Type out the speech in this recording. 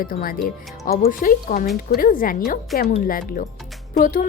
তোমাদের অবশ্যই কমেন্ট করেও জানিও কেমন লাগলো। প্রথম।